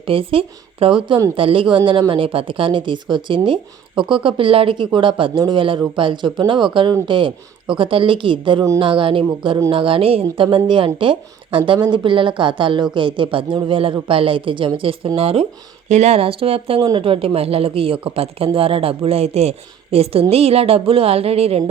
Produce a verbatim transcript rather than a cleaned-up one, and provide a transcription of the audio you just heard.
చెప్పేసి ప్రభుత్వం తల్లికి వందనం అనే పథకాన్ని తీసుకొచ్చింది. ఒక్కొక్క పిల్లాడికి కూడా పదమూడు వేల రూపాయల చొప్పున, ఒకరుంటే ఒక తల్లికి ఇద్దరు ఉన్నా కానీ ముగ్గురున్నా కానీ ఎంతమంది అంటే అంతమంది పిల్లల ఖాతాల్లోకి అయితే పదమూడు వేల రూపాయలు అయితే జమ చేస్తున్నారు. ఇలా రాష్ట్ర వ్యాప్తంగా ఉన్నటువంటి మహిళలకు ఈ యొక్క పథకం ద్వారా డబ్బులు అయితే వేస్తుంది. ఇలా డబ్బులు ఆల్రెడీ రెండు.